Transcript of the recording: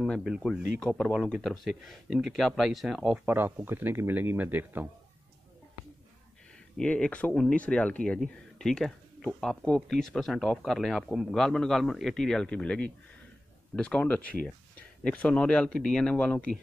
मैं बिल्कुल ली कॉपर वालों की तरफ से। इनके क्या प्राइस हैं, ऑफ पर आपको कितने की मिलेगी मैं देखता हूँ। ये 119 रियाल की है जी, ठीक है। तो आपको 30% ऑफ कर लें, आपको गालबन 80 रियाल की मिलेगी, डिस्काउंट अच्छी है। 109 रियाल की DNM वालों की।